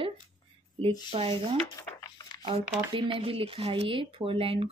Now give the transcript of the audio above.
लिख पाएगा। और कॉपी में भी लिखाइए 4 लाइन।